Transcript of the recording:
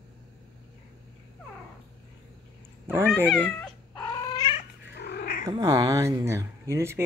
Go on, baby. Come on. You need to be.